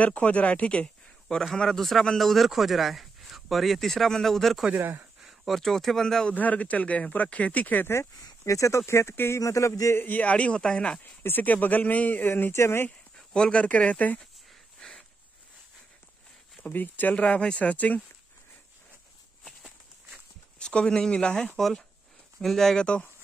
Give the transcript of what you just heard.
खोज रहा है, ठीक है, और हमारा दूसरा बंदा उधर खोज रहा है, और ये तीसरा बंदा उधर खोज रहा है, और चौथे बंदा उधर चल गए हैं। पूरा खेत ही खेत है। ऐसे तो खेत के ही मतलब ये आड़ी होता है ना, इसके बगल में ही नीचे में होल करके रहते हैं। तो अभी चल रहा है भाई सर्चिंग, इसको भी नहीं मिला है होल, मिल जाएगा तो।